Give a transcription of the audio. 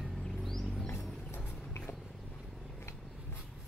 (no speech)